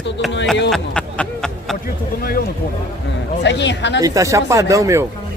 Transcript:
Ele tá chapadão, meu.